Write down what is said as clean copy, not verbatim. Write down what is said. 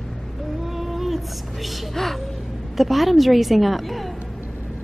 Oh, it's squishy. The bottom's raising up. Yeah.